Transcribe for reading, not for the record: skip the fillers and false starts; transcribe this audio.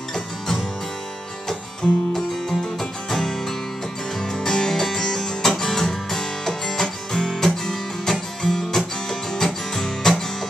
(no speech)